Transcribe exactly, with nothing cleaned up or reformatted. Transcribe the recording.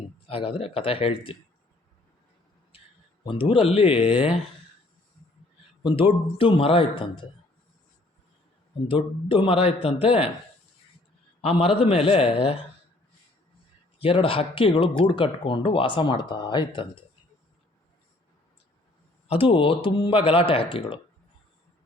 ಹಾಗಾದರೆ ಕತೆ ಹೇಳ್ತೀನಿ. ಒಂದೂರಲ್ಲಿ ಒಂದು ದೊಡ್ಡ ಮರ ಇತ್ತಂತೆ. ಒಂದು ದೊಡ್ಡ ಮರ ಇತ್ತಂತೆ. ಆ ಮರದ ಮೇಲೆ ಎರಡು ಹಕ್ಕಿಗಳು ಗೂಡು ಕಟ್ಕೊಂಡು ವಾಸ ಮಾಡ್ತಾ ಇತ್ತಂತೆ. ಅದು ತುಂಬ ಗಲಾಟೆ ಹಕ್ಕಿಗಳು.